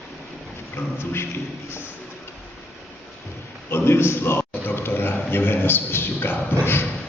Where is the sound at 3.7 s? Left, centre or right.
Left.